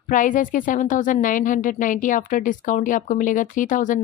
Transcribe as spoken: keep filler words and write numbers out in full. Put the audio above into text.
Price है इसके seven thousand nine hundred ninety, after discount ये आपको मिलेगा थ्री थाउजेंड।